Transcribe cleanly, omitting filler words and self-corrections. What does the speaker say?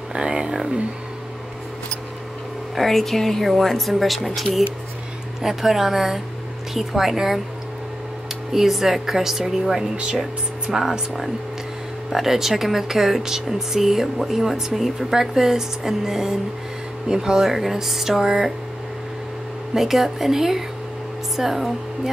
I already came in here once and brushed my teeth. And I put on a teeth whitener. Use the Crest 3D whitening strips. It's my last one. About to check in with Coach and see what he wants me to eat for breakfast. And then me and Paula are going to start makeup and hair. So, yeah.